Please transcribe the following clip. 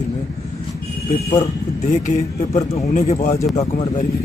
में पेपर दे के, पेपर होने के बाद जब डॉक्यूमेंट वेरीफिकेशन।